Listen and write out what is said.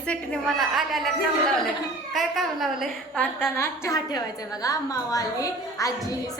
सेटने मला आल्या आल्या काम लावलंय. काय काम लावलंय? आता ना चहा ठेवायचा बघा. मावा आली, आजी.